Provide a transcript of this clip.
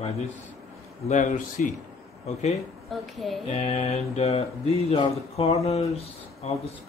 By this letter C. Okay? Okay. And these are the corners of the